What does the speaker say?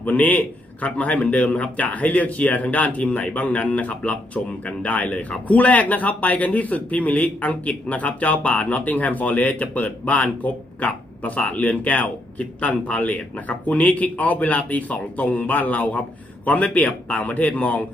วันนี้คัดมาให้เหมือนเดิมนะครับ จะให้เลือกเชียร์ทางด้านทีมไหนบ้างนั้นนะครับ รับชมกันได้เลยครับ คู่แรกนะครับ ไปกันที่ศึกพรีเมียร์ลีกอังกฤษนะครับ เจ้าป่านอตติงแฮมฟอเรสต์จะเปิดบ้านพบกับปราสาทเรือนแก้วคริสตัลพาเลซนะครับ คู่นี้คิกออฟเวลาตี 2ตรงบ้านเราครับ ความได้เปรียบต่างประเทศมอง